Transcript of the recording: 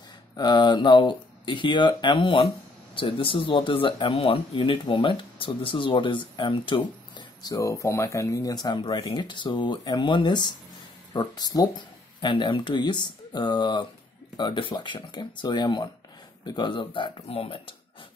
Now here M1, so this is what is the M1 unit moment. So this is what is M2. So for my convenience, I'm writing it. So M1 is slope and M2 is deflection. Okay, so M1 because of that moment.